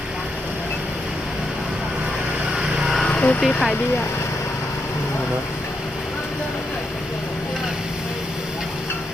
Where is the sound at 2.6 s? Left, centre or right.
Centre.